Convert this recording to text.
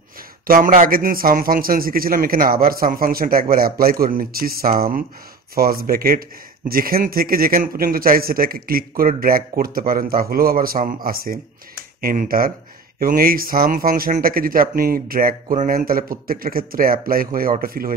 তো আমরা আগের দিন সাম ফাংশন শিখেছিলাম, এখানে আবার সাম ফাংশনটা একবার অ্যাপ্লাই করে নিচ্ছি। সাম ফার্স্ট ব্র্যাকেট, যেখান থেকে যেখান পর্যন্ত চাই সেটাকে ক্লিক করে ড্র্যাগ করতে পারেন, তাহলেও আবার সাম আসে, এন্টার। এবং এই সাম ফাংশনটাকে যদি আপনি ড্র্যাগ করে নেন তাহলে প্রত্যেকটা ক্ষেত্রে অ্যাপ্লাই হয়ে অটোফিল হয়ে।